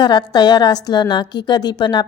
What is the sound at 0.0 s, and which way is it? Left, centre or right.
A woman's voice, left.